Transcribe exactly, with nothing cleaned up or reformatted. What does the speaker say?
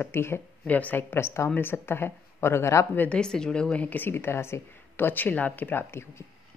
सकती है, व्यावसायिक प्रस्ताव मिल सकता है और अगर आप विदेश से जुड़े हुए हैं किसी भी तरह से तो अच्छे लाभ की प्राप्ति होगी।